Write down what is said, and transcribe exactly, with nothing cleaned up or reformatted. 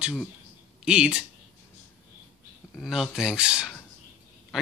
To eat? No thanks.